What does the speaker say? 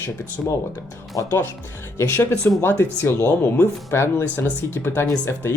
Що підсумовувати. Отож, якщо підсумувати в цілому, ми впевнилися, наскільки питання з FTX.